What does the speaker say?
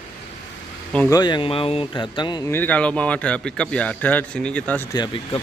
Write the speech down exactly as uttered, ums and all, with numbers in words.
Monggo yang mau datang, ini kalau mau ada pickup ya ada di sini, kita sedia pickup.